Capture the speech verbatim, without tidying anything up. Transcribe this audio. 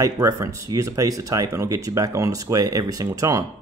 Tape reference. Use a piece of tape and it'll get you back on the square every single time.